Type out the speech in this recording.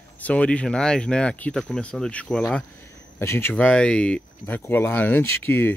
São originais, né? Aqui tá começando a descolar. A gente vai colar antes que